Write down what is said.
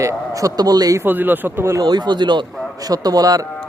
সত্য বললে এই ফজিলত, সত্য বললে ওই ফজিলত, সত্য বলার।